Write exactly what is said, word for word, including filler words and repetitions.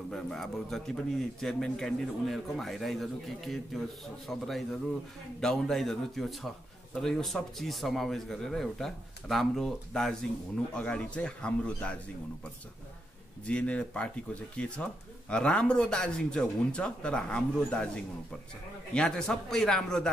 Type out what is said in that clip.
अब जति पनि चेयरम्यान क्यान्डिडेट उनीहरूको पनि हाई राइजहरू के के त्यो सब राइजहरू डाउन राइजहरू त्यो छ। तर यो सब चिज समावेश गरेर एउटा राम्रो दार्जिलिङ हुनु अगाडि चाहिँ हाम्रो दार्जिलिङ हुनुपर्छ। जिएनएलएफ पार्टीको चाहिँ के छ, राम्रो दार्जिलिङ चाहिँ हुन्छ तर हाम्रो दार्जिलिङ हुनुपर्छ। यहाँ चाहिँ सबै राम्रो।